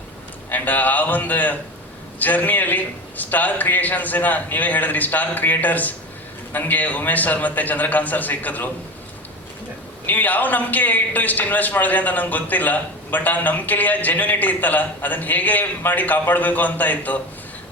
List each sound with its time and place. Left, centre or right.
0.5 s a man's voice: left
10.1 s a man's voice: left